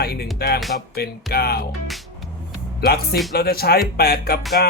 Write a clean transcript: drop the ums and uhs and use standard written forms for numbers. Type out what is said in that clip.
อีก 1 แต้มครับเป็น 9 หลัก 10 เราจะใช้ 8 กับ